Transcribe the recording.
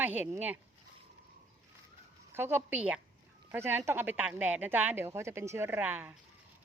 เห็นไง เขาก็เปียก เพราะฉะนั้นต้องเอาไปตากแดดนะจ๊ะ เดี๋ยวเขาจะเป็นเชื้อรา